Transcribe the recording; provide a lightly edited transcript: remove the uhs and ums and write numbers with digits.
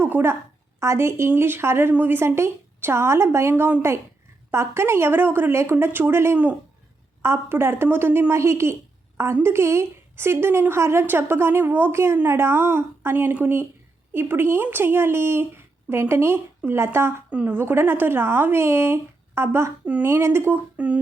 కూడా. అదే English horror movies అంటే చాలా భయంగా ఉంటాయి. పక్కన ఎవరో ఒకరు లేకుండా చూడలేము. అప్పుడు అర్థమవుతుంది మహికి. అందుకే సిద్ధు నేను హర్రర్ చెప్పగానే ఓకే అన్నాడా అని అనుకుని ఇప్పుడు ఏం చెయ్యాలి? వెంటనే లత నువ్వు కూడా నాతో రావే. అబ్బా నేనెందుకు?